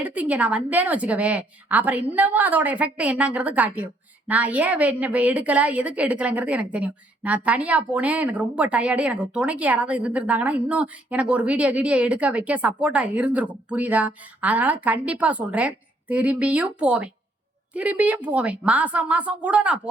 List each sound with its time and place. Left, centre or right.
0.0 s a woman's voice: centre